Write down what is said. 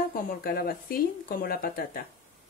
Como el calabacín, como la patata.